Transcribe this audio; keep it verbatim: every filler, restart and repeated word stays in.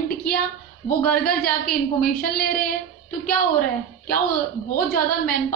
किया, वो घर घर जाके इंफॉर्मेशन ले रहे हैं, तो क्या हो रहा है, क्या हो, बहुत ज़्यादा मैन।